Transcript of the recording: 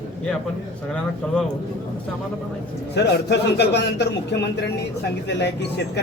हे आपण सगळ्यांना कळवावं असं आम्हाला म्हणायचं. सर, अर्थसंकल्पानंतर मुख्यमंत्र्यांनी सांगितलेलं आहे की शेतकऱ्यांना.